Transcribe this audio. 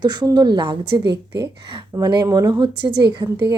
এত সুন্দর লাগছে দেখতে, মানে মনে হচ্ছে যে এখান থেকে।